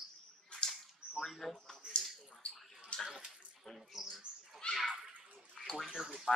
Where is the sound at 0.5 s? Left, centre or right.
Left.